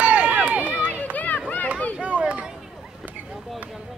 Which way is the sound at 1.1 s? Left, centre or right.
Left.